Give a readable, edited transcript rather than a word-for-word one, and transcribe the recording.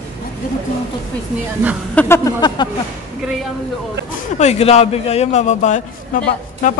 Ba't ganito yung toothpaste ni ano? Gray ang loob. Uy, grabe kayo, mababa.